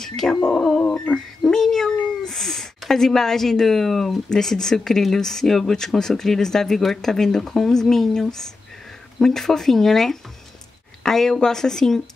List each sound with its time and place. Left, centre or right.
0.0 s speech: centre
0.8 s a sound: left
1.5 s cat: centre
2.9 s a woman's voice: centre